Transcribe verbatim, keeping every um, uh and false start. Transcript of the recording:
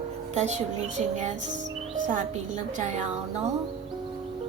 အသက်ရှူလေ့ကျင့်ခန်းစပြီးလုပ်ကြရအောင်နော်။